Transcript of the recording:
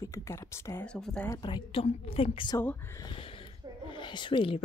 We could get upstairs over there, but I don't think so. It's really